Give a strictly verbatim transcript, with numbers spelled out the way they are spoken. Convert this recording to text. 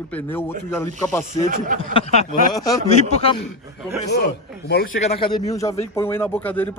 O pneu, o outro já limpa o capacete. Mano. Limpa o capacete. Começou. O maluco chega na academia, um já vem e põe um whey na boca dele.